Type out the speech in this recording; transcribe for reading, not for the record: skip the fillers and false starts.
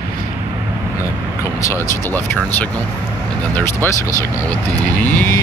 And that coincides with the left turn signal. And then there's the bicycle signal with the